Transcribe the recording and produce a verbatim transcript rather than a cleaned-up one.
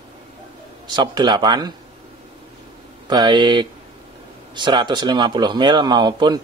Sop delapan, baik seratus lima puluh mili maupun.